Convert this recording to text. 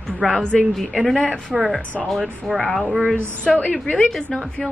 Browsing the internet for a solid 4 hours. So it really does not feel